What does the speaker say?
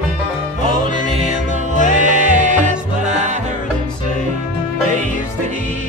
Holding in the way, that's what I heard them say. They used to heat.